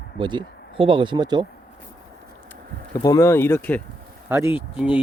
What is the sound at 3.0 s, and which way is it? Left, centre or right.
Speech, centre.